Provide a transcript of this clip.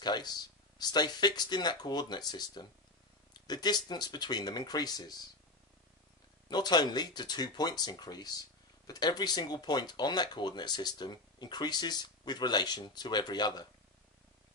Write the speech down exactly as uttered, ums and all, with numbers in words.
Case, stay fixed in that coordinate system, the distance between them increases. Not only do two points increase, but every single point on that coordinate system increases with relation to every other.